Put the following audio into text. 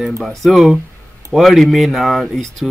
So what remain now is to